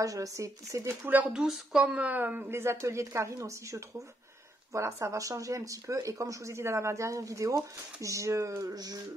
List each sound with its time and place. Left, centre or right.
0.0 s speech: right
1.0 s a woman's voice: right
1.3 s speech: centre
2.0 s a woman's voice: right
2.5 s speech: right
8.7 s music: right